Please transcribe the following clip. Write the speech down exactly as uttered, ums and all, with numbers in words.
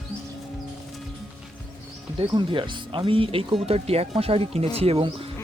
দেখুন ভিউয়ার্স, আমি এই কবুতরটি এক মাস আগে কিনেছি এবং।